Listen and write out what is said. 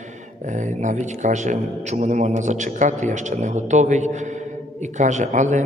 Навіть каже, чому не можна зачекати, я ще не готовий. І каже, але